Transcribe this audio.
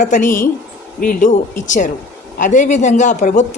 వీళ్ళు ఇచ్చారు. అదేవిధంగా ప్రభుత్వ.